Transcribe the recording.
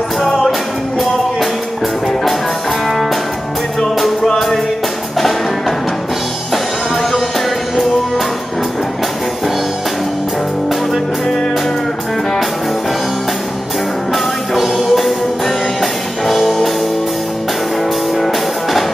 Saw you walking, wind on the right. I don't care anymore for the care. My door maybe more.